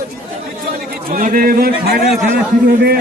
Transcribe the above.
আমাদের এবার ফাইনাল খেলা শুরু হবে।